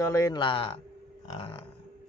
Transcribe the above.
Cho nên là.